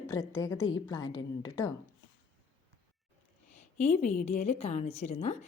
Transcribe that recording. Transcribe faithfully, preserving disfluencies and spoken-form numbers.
പ്രത്യേകത ഈ പ്ലാന്റിനുണ്ട് കേട്ടോ. ഈ വീഡിയോയിൽ കാണിച്ചിരുന്ന.